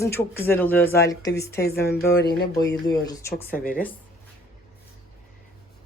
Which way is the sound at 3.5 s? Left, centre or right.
Left.